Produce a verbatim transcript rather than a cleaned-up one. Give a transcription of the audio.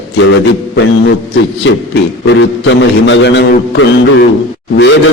സത്യവതി പെൺമുത്തുച്ചെപ്പി ഒരുത്തമ ഹിമഗണം ഉൾക്കൊണ്ടു. വേദ.